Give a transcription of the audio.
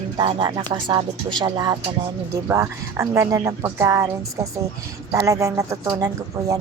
Bintana, nakasabit po siya lahat na yan, di ba? Ang ganda ng pagka-arrange kasi talagang natutunan ko po yan.